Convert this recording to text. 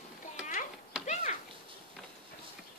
Back, back.